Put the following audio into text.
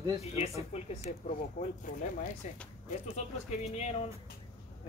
Y ese fue el que se provocó el problema ese. Estos otros que vinieron.